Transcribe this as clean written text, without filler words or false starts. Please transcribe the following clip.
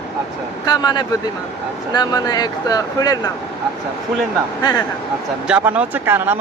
আচ্ছা। কা মানে বুদ্ধিমান। আচ্ছা। নাম মানে একটা ফুলের নাম। আচ্ছা, ফুলের নাম। হ্যাঁ। আচ্ছা, জাপানে হচ্ছে কানা নাম।